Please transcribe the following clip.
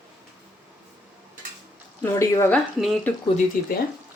ನೋಡಿ, ಇವಾಗ ನೀಟಾಗಿ ಕುದೀತಿದೆ.